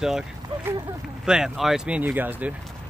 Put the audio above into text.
Dog. Bam. All right, it's me and you guys, dude.